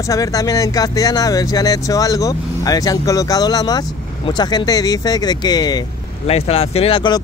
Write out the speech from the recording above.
Vamos a ver también en Castellana, a ver si han hecho algo, a ver si han colocado lamas. Mucha gente dice que la instalación y la colocación